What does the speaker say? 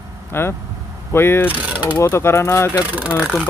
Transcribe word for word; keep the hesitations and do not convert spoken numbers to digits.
है? कोई वो तो कराना कि तुम।